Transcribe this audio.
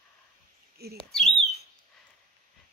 Eating its head off.